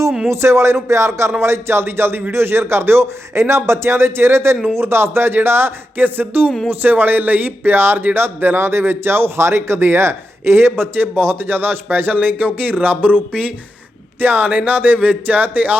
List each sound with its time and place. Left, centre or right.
0.3 s a man's voice: right
14.2 s speech: right